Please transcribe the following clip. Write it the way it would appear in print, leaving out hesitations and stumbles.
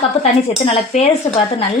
Cup தண்ணி சேர்த்து நல்லா பேஸ்ட் பார்த்து நல்லா.